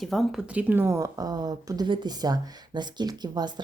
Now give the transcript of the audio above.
Вам потрібно подивитися, наскільки у вас